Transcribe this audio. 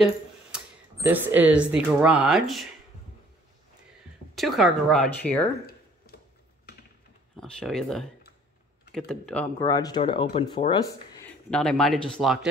This is the garage, two-car garage here. I'll show you get the garage door to open for us. If not, I might have just locked it.